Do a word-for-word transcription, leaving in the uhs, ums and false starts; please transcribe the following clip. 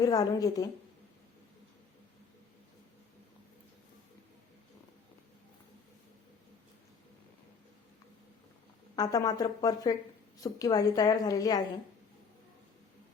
घालून घेते. आता मात्र परफेक्ट सुकी भाजी तयार झालेली आहे.